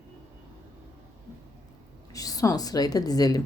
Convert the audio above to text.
Şu son sırayı da dizelim.